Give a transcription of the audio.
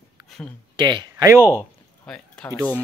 Ke, hayo. Hoi, video.